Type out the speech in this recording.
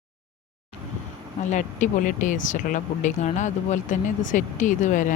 നല്ല അടിപൊളി ടേസ്റ്റിലുള്ള പുഡിങ്ങാണ്. അതുപോലെ തന്നെ ഇത് സെറ്റ് ചെയ്ത് വരാൻ.